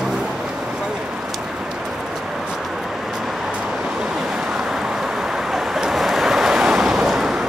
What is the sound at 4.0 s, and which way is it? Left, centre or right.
Vehicle, centre.